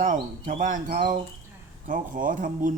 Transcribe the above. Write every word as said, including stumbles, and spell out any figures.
ล่าชาวบ้านเขา เขาขอทำบุญ